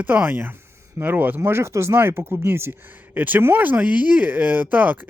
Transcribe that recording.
Питання, народ, може, хто знає по клубніці, чи можна її так.